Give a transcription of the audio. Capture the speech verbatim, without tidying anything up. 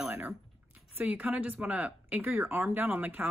Eyeliner. So you kind of just want to anchor your arm down on the couch.